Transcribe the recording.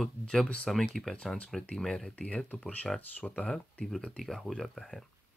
जब समय की पहचान स्मृति में रहती है तो पुरुषार्थ स्वतः तीव्र गति का हो जाता है।